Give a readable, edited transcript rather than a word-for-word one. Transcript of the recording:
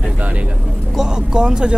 गाने का। कौन सा?